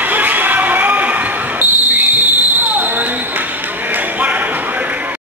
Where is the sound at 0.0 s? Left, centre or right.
Right.